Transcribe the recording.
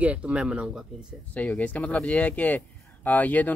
तो मैं बनाऊंगा फिर से। सही हो गया। इसका मतलब ये है कि ये दोनों।